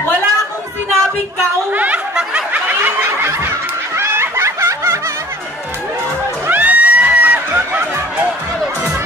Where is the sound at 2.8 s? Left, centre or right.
Right.